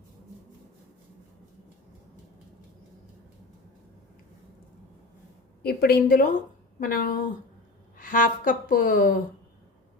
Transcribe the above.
ఇప్పుడు ఇందులో మనం హాఫ్ కప్పు.